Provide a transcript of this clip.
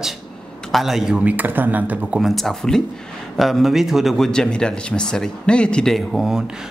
አላየሁም፣ ይቅርታ። እናንተ በ comment ጻፉልኝ። እመቤት ወደ ጎጃም ሄዳለች መሰለኝ ነው፣ የት ሄዳ ይሆን?